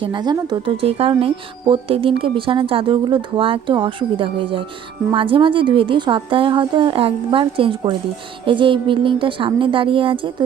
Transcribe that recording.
না, জানো তো। তো যেই কারণেই প্রত্যেক দিনকে বিছানার চাদরগুলো ধোয়া একটু অসুবিধা হয়ে যায়। মাঝে মাঝে ধুয়ে দিই, সপ্তাহে হয়তো একবার চেঞ্জ করে দিই। এই যে এই বিল্ডিংটা সামনে দাঁড়িয়ে আছে, তো।